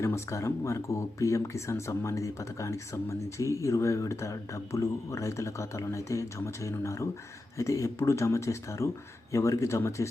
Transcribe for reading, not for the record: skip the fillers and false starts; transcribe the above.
నమస్కారం. మనకు పిఎం కిసాన్ సమ్మాన్ నిధి పథకానికి సంబంధించి 20 విడత డబ్బులు రైతుల ఖాతాలోనైతే జమ చేయనున్నారు. అయితే ఎప్పుడు జమ చేస్తారు, ఎవరికి జమ చేస్తారు?